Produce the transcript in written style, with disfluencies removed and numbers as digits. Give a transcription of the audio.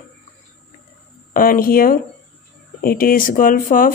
And here it is Gulf of